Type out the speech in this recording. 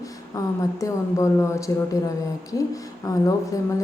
ಮತ್ತೆ ಒಂದು ಬೌಲು ಚಿರೋಟಿ ರವೆ ಹಾಕಿ ಲೋ ಫ್ಲೇಮಲ್ಲಿ.